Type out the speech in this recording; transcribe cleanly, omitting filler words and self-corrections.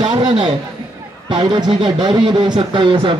4 run है। पायडे जी का डर ही बोल सकता है ये सब।